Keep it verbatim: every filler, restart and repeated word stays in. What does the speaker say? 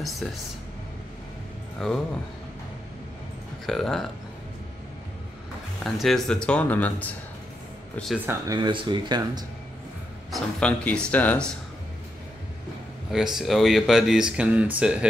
What's this? Oh, look at that. And here's the tournament, which is happening this weekend. Some funky stairs. I guess all your buddies can sit here.